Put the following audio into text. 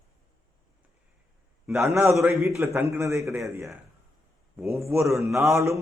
இந்த அண்ணாதுரை வீட்டில் தங்குனதே கிடையாதுயா. ஒவ்வொரு நாளும்